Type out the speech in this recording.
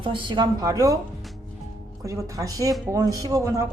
6시간 발효, 그리고 다시 보온 15분 하고.